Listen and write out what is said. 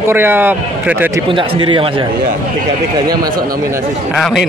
Korea berada di puncak sendiri ya, Mas ya. Iya, tiga-tiganya masuk nominasi. Amin.